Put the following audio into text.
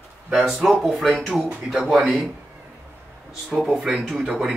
The slope of line 2 itakuwa ni, slope of line 2 itakuwa ni.